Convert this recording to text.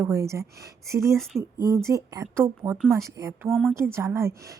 হয়ে যায়। সিরিয়াসলি, এই যে এত বদমাশ, এত আমাকে জ্বালায়।